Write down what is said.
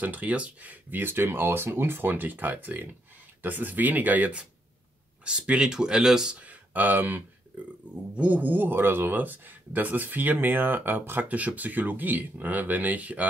Konzentrierst, wirst du im Außen Unfreundlichkeit sehen. Das ist weniger jetzt spirituelles Wuhu oder sowas. Das ist vielmehr praktische Psychologie. Ne? Wenn ich